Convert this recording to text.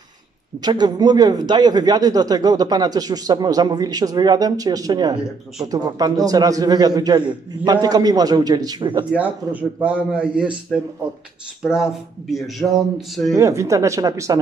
Czego mówię, daję wywiady do tego, do pana też już zamówili się z wywiadem, czy jeszcze nie? Nie, proszę Bo tu pan coraz wywiad udzielił. Pan tylko mi może udzielić wywiad. Ja, proszę pana, jestem od spraw bieżących. Nie wiem, w internecie napisane.